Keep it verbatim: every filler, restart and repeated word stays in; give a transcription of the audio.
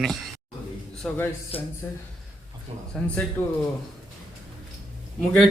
So guys, sunset sunset ಮುಗಿಯೋ.